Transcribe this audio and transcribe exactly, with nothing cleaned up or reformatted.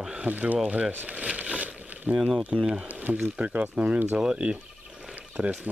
Отбивал грязь. И она вот у меня в один прекрасный момент взяла и треснула.